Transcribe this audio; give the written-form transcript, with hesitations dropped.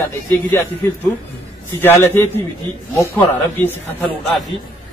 Dhaqxee gizee ati filtu si jaalateetii miti, mokkora Rabbiin si fatanuudhaafi.